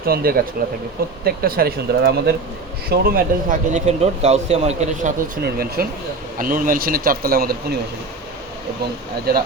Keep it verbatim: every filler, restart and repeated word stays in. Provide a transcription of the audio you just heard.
Stone দিয়ে কাজ করা থাকবে। প্রত্যেকটা শাড়ি সুন্দর। আর আমাদের showroom address Dhaka elephant road, Gausia মার্কেটের সাথে হচ্ছে নূর ম্যানশন। আর নূর ম্যানশনের চারতলায় আমাদের পূর্ণিমা শাড়ি। এবং যারা।